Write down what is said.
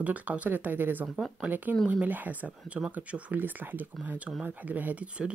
تقدروا تلقاو حتى les tailles ديال les enfants، ولكن المهم على حسب نتوما كتشوفوا اللي يصلح لكم. ها نتوما بحال دابا هذه.